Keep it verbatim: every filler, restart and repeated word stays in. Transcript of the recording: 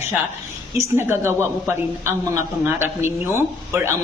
Siya is nagagawa mo pa rin ang mga pangarap ninyo or ang